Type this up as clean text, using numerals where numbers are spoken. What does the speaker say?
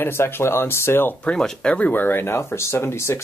It's actually on sale pretty much everywhere right now for 76.